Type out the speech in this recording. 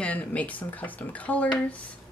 And make some custom colors.